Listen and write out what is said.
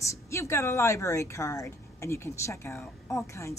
You've got a library card and you can check out all kinds.